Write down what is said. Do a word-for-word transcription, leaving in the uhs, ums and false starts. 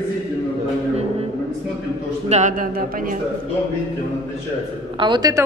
Приблизительную планировку. Мы не смотрим то, что... Да, да, да, понятно. Потому что дом, видите, он отличается. А вот это.